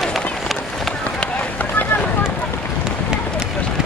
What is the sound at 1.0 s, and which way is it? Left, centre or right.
Run, left.